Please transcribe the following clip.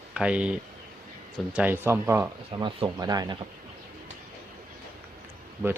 ใคร สนใจซ่อมก็สามารถส่งมาได้นะครับ เบอร์